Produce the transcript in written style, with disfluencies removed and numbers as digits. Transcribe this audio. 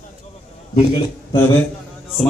ಬಿಡುಗಡೆ.